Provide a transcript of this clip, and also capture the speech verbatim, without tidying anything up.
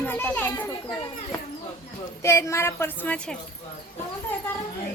તે મારા પર્સમાં છે.